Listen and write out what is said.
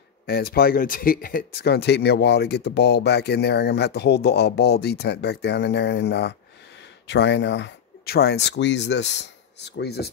And it's probably going to take me a while to get the ball back in there. I'm gonna have to hold the ball detent back down in there and try and squeeze this.